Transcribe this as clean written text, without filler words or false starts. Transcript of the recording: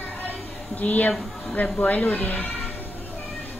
जी, अब बॉयल हो रही हैं।